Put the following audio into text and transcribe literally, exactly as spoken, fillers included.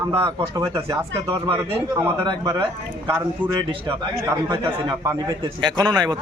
আমরা কষ্ট পাইতেছি। আজকে দশ বারো দিন আমাদের একবারে কারেন্ট পুরো ডিস্টার্ব, কারেন্ট পাইতেছি না, পানি পাইতেছি। এখনো নাই।